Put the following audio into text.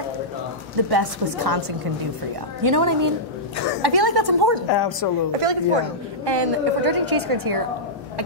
The best Wisconsin can do for you. You know what I mean? I feel like that's important. Absolutely. I feel like it's important. And if we're judging cheese curds here, I